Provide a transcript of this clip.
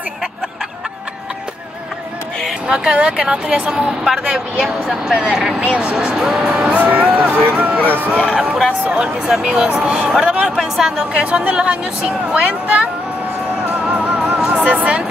No cabe duda que nosotros ya somos un par de viejos empedernidos. Sí, estamos viendo pura sol. Ya, pura sol, mis amigos. Ahora estamos pensando que son de los años 50, 60.